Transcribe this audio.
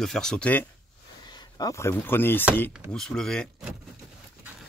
De faire sauter. Après, vous prenez ici, vous soulevez.